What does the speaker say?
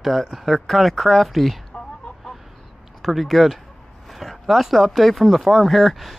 That they're kind of crafty. Pretty good. That's the update from the farm here.